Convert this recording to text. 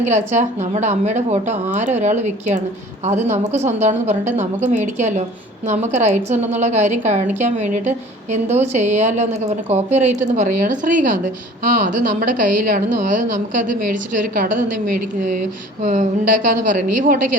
അച്ഛാ, നമ്മുടെ അമ്മയുടെ ഫോട്ടോ ആരോ ഒരാൾ വിൽക്കുകയാണ്, അത് നമുക്ക് സ്വന്തമാണെന്ന് പറഞ്ഞിട്ട് നമുക്ക് മേടിക്കാമല്ലോ, നമുക്ക് റൈറ്റ്സ് ഉണ്ടെന്നുള്ള കാര്യം കാണിക്കാൻ വേണ്ടിയിട്ട് എന്തോ ചെയ്യാമല്ലോ എന്നൊക്കെ പറഞ്ഞ് കോപ്പി റൈറ്റ് എന്ന് പറയുകയാണ് ശ്രീകാന്ത്. ആ അത് നമ്മുടെ കയ്യിലാണെന്നോ അത് നമുക്കത് മേടിച്ചിട്ട് ഒരു കട തന്നെ ഉണ്ടാക്കാമെന്ന് പറയുന്നു. ഈ ഫോട്ടോയ്ക്ക്.